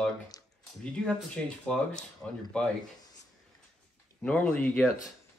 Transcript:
If you do have to change plugs on your bike, normally you get